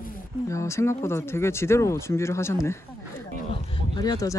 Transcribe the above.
야, 생각보다 되게 지대로 준비를 하셨네. ありがとう。